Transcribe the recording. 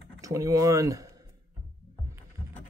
21.